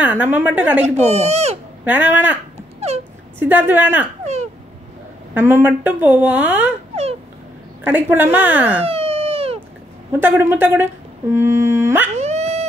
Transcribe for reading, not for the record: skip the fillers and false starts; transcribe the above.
நம்ம மட்டும் கடைக்கு போவோம். வேணாம் வேணாம் சித்தார்த்து வேணாம், நம்ம மட்டும் போவோம். கடைக்கு போகலாமா? முத்த கொடு, முத்த கொடு. உம்மா.